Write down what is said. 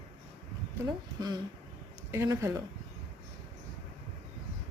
ফেলো। এখানে ফেলো।